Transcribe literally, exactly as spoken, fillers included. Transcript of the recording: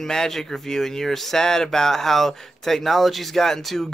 Magic review, and you were sad about how technology's gotten too